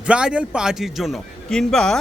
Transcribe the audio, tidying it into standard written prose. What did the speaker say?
bridal পার্টির জন্য কিংবা